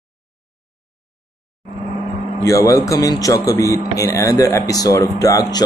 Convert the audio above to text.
You are welcome in Chocobeat in another episode of Dark